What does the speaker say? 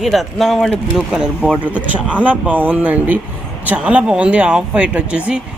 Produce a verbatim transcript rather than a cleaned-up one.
రత్నావళి blue colour బార్డర్తో చాలా బాగుందండి, చాలా బాగుంది. ఆఫ్ వైట్ వచ్చేసి.